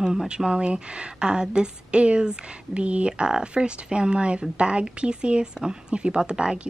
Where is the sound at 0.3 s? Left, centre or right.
Right.